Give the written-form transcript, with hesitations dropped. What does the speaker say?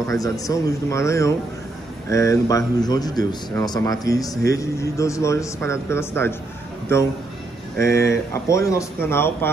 Localizada em São Luís do Maranhão, no bairro João de Deus. É a nossa matriz, rede de 12 lojas espalhadas pela cidade. Então, apoie o nosso canal para